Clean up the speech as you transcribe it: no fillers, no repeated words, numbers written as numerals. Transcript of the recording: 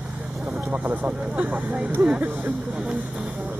Tam trzyma kalesarkę.